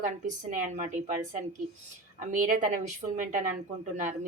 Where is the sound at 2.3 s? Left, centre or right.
Right.